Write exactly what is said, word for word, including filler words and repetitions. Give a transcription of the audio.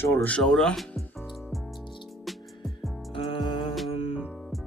Shoulder to shoulder. Um,